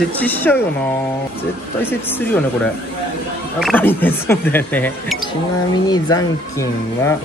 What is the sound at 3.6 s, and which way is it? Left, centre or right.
Speech, centre.